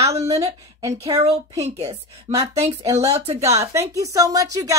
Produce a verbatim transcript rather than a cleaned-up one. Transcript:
Alan Leonard and Carol Pincus. My thanks and love to God. Thank you so much, you guys.